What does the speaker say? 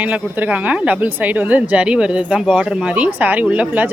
லைனில் கொடுத்துருக்காங்க. Double side வந்து ஜரி வருது, தான் பார்டர் மாதிரி. சாரி உள்ள ஃபுல்லாக.